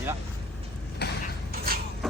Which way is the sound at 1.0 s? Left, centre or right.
Left.